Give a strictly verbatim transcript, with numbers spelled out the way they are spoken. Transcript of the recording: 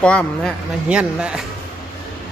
ป้อมนะฮะมาเฮี้ยนนะ